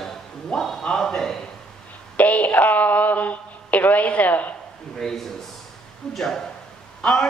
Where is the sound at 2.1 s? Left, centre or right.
Left.